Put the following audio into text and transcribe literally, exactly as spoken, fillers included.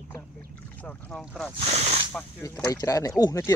ចាប់សល់ខ្នងត្រាច់ប៉ះជើង នេះត្រីច្រើននេះអូនេះទៀត។